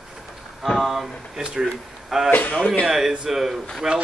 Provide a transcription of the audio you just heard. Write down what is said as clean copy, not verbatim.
History. Pneumonia is a well.